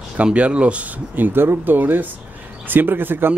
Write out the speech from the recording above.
Cambiar los interruptores. Siempre que se cambia